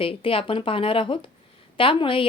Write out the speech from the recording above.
ते आपण पाहणार आहोत. त्यामुळे.